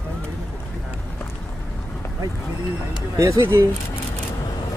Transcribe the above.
Ye, suji.